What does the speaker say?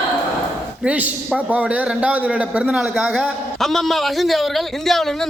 கிரீஷ் பாப்பாவுடைய ரெண்டாவது வருட பிறந்தநாளுக்காக அம்மம்மா வசந்தி அவர்கள் இந்தியாவிலிருந்து.